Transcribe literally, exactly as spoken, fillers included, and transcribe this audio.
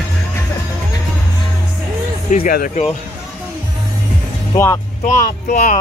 These guys are cool. Thwomp, thwomp, thwomp.